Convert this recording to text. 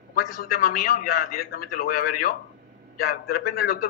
Como este es un tema mío, ya directamente lo voy a ver yo. Ya, de repente el doctor